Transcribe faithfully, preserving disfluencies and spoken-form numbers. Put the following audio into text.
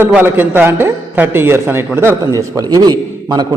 వాళ్ళకి ఎంత అంటే థర్టీ ఇయర్స్ అనేటువంటిది అర్థం చేసుకోవాలి. ఇవి మనకు.